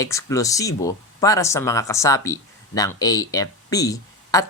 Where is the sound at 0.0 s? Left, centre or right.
Centre.